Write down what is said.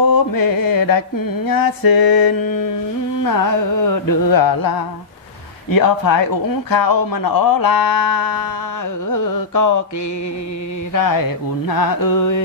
Mê đạch xin đưa la giờ phải uống khao mà nó là có kỳ rai un ơi.